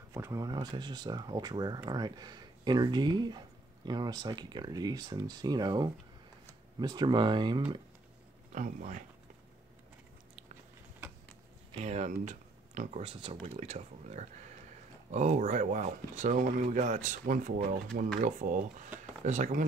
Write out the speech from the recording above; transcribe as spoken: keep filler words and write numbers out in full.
one twenty-one. Oh, it's just a ultra rare. All right. Energy. You know, a Psychic Energy. Cinccino. Mister Mime. Oh, my. And, of course, it's a Wigglytuff over there. Oh, right, wow. So, I mean, we got one foil, one real foil. There's like a one.